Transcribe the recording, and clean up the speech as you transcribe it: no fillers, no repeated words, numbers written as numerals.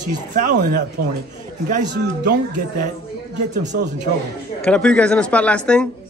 He's fouling that opponent. And guys who don't get that get themselves in trouble. Can I put you guys on the spot last thing?